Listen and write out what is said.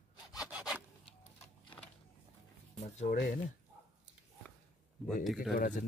जोडेँ होइन, एक एकवटा चाहिँ।